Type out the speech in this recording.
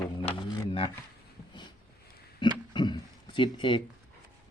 องค์นี้นะ ศิษย์เอก